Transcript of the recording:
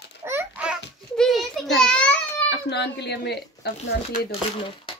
अफनान के लिए, मैं अफनान के लिए डॉगी बनाऊँ।